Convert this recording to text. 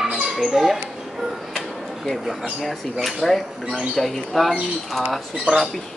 Main sepeda ya. Oke, belakangnya single track dengan jahitan super rapi.